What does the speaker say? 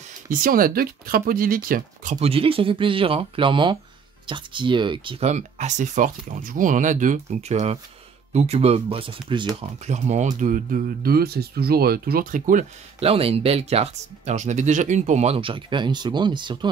Ici, on a deux Crapaudilik. Crapaudilik, ça fait plaisir, hein, clairement. Carte qui est quand même assez forte. Et du coup, on en a deux. Donc ça fait plaisir, hein, clairement. Deux, c'est toujours très cool. Là, on a une belle carte. Alors, j'en avais déjà une pour moi, donc je récupère une seconde. Mais c'est surtout